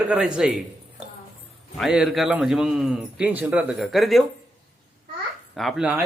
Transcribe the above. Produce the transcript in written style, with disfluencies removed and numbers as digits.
करायचं आहे. आयर करायला म्हणजे मग टेन्शन राहतं का? करे देव आपलं.